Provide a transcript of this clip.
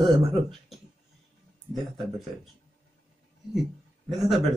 Δεν μπορώ. Δεν θα τα μπερδέψω. Δεν θα τα μπερδέψω.